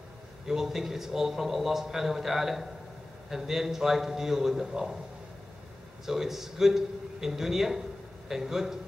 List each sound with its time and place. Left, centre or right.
0.5 s a man's voice: centre
6.0 s a man's voice: centre